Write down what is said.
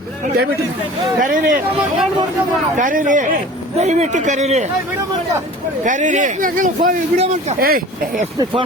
ದಯವಿಟ್ಟು ಕರೀರಿ, ಕರೀರಿ, ದಯವಿಟ್ಟು ಕರೀರಿ, ಕರೀರಿ. ಏಯ್, SP phone.